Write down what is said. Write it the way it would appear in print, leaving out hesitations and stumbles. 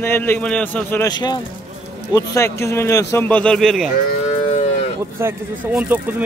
50 million so'm so'rashgan, 38 million so'm bozor bergan. 38 bo'lsa 19.